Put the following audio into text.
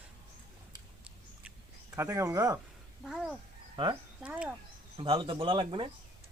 খাতে কেমন গো? ভালো। হ্যাঁ, ভালো। ভালো তো বলা লাগবে না।